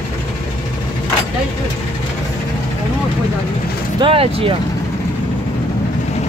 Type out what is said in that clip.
Дай. Zdaje.